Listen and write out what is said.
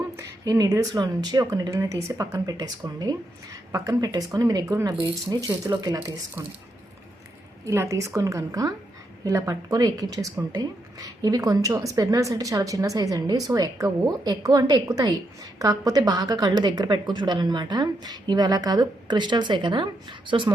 ఈ నిడిల్స్లో నుంచి ఒక నిడిల్ని తీసి పక్కన పెట్టేసుకోండి. పక్కన పెట్టేసుకొని మీ దగ్గర ఉన్న బీడ్స్ని చేతిలోకి ఇలా తీసుకొని కనుక ఇలా పట్టుకొని ఎక్కించేసుకుంటే, ఇవి కొంచెం స్పిర్నల్స్ అంటే చాలా చిన్న సైజ్ అండి. సో ఎక్కవు, ఎక్కువ అంటే ఎక్కుతాయి, కాకపోతే బాగా కళ్ళు దగ్గర పెట్టుకుని చూడాలన్నమాట. ఇవి అలా కాదు, క్రిస్టల్సే కదా. సో.